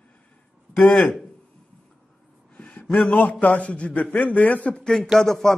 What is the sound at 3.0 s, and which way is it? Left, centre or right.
A man's voice, left.